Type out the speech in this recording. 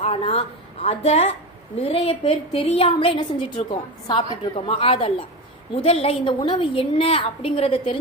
ஆனால் அதை நிறைய பேர் தெரியாமலே என்ன செஞ்சிட்டு இருக்கோம், சாப்பிட்டுட்டு இருக்கோம். அதல்ல, முதல்ல இந்த உணவு என்ன அப்படிங்கிறத.